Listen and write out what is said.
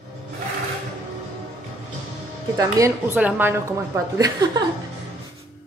Que también uso las manos como espátula.